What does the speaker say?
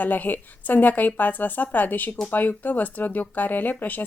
आहे. संध्याकाळी 5 वाजता प्रादेशिक उपायुक्त, वस्त्रोद्योग कार्यालय, प्रशासन.